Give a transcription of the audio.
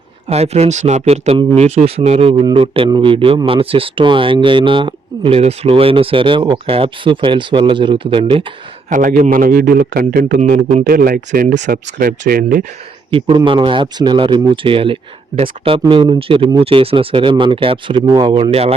Hi friends, నా పేరు తమ్మి, మీరు చూస్తున్నారు విండో 10 వీడియో. మన సిస్టమ్ హ్యాంగ్ అయినా లేదా స్లో అయినా సరే ఒక యాప్స్ ఫైల్స్ వల్ల జరుగుతుందండి. అలాగే మన వీడియోలో కంటెంట్ ఉందనుకుంటే లైక్ చేయండి, సబ్స్క్రైబ్ చేయండి. ఇప్పుడు మనం యాప్స్ని ఎలా రిమూవ్ చేయాలి? డెస్క్టాప్ మీద నుంచి రిమూవ్ చేసినా సరే మనకి యాప్స్ రిమూవ్ అవ్వండి. అలా.